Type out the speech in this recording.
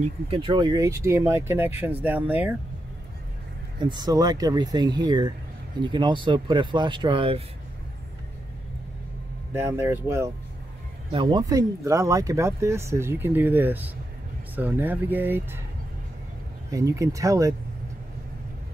You can control your HDMI connections down there and select everything here. And you can also put a flash drive down there as well. Now, one thing that I like about this is you can do this. So navigate, and you can tell it.